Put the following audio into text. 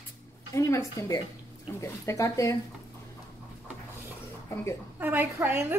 Any Mexican beer. I'm good. Tecate. I'm good. I might cry in this.